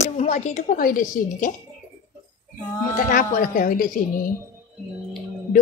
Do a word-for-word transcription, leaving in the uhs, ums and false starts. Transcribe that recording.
Mak cik tu pun mari duduk sini ke? Mak tak nampak dah kan duduk sini. Hmm.